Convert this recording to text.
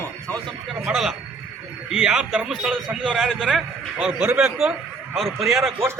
ಶವ ಸಂಸ್ಕಾರ ಮಾಡಲ್ಲ. ಈ ಯಾವ ಧರ್ಮಸ್ಥಳದ ಸಂಘದವ್ರು ಯಾರಿದ್ದಾರೆ, ಅವ್ರು ಬರಬೇಕು, ಅವ್ರ ಪರಿಹಾರ ಘೋಷಣೆ.